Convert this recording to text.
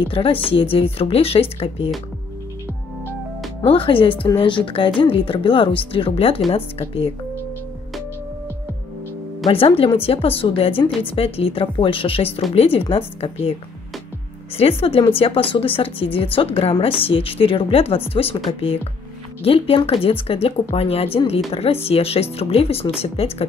Литра, Россия, 9 рублей 6 копеек. Малохозяйственная жидкая 1 литр, Беларусь, 3 рубля 12 копеек. Бальзам для мытья посуды 1,35 литра, Польша, 6 рублей 19 копеек. Средство для мытья посуды Сорти 900 грамм, Россия, 4 рубля 28 копеек. Гель-пенка детская для купания 1 литр, Россия, 6 рублей 85 копеек.